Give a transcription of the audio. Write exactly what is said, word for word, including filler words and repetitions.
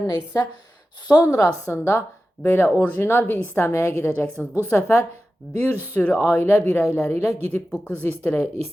Neyse, sonrasında böyle orijinal bir istemeye gideceksiniz. Bu sefer bir sürü aile bireyleriyle gidip bu kızı istele,